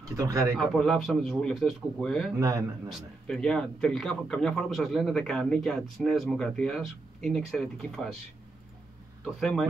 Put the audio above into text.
Και τον χαρήκαμε. Απολαύσαμε τους βουλευτές του ΚΚΕ. Ναι. Παιδιά, τελικά καμιά φορά που σας λένε δεκανίκια της Νέας Δημοκρατίας είναι εξαιρετική φάση. Το θέμα